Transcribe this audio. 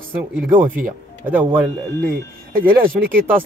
خصو يلقاوه فيا. هذا هو اللي هذه علاش ملي كيتصل.